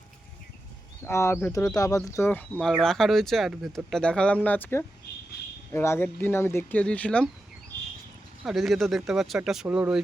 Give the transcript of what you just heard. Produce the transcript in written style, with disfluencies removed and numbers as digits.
আর ভেতরে তো আপাতত মাল রাখা রয়েছে, আর ভেতরটা দেখালাম না আজকে, এর আগের দিন আমি দেখিয়ে দিয়েছিলাম। আর এদিকে তো দেখতে পাচ্ছ একটা 16 রয়েছে।